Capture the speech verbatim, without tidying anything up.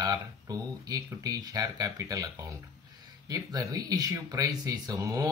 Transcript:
To equity share capital account. If the reissue price is more.